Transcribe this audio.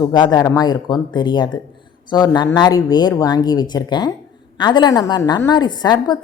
சுகாதாரமாக இருக்கும்னு தெரியாது. ஸோ நன்னாரி வேர் வாங்கி வச்சுருக்கேன். அதில் நம்ம நன்னாரி சர்பத்.